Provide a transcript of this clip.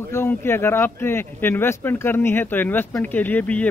कहूँ कि अगर आपने इन्वेस्टमेंट करनी है तो इन्वेस्टमेंट के लिए भी ये।